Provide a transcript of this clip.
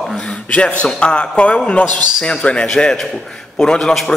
Jefferson, qual é o nosso centro energético por onde nós